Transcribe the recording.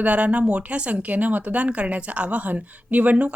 मतदारांना मोठ्या संख्येनं मतदान करण्याचं आवाहन निवडणूक.